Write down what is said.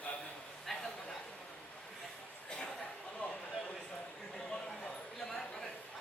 ಇಲ್ಲ.